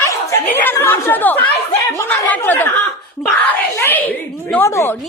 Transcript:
ನೀನ್ ನನ್ಗ್ ಮಾಡ್ತಿರೋದು, ನೀನ್ ನನ್ಗ್ ಮಾಡ್ತಿರೋದು. ನೀನ್ ನೋಡು.